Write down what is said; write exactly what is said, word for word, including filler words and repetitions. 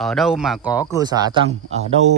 Ở đâu mà có cơ sở hạ tầng, ở đâu.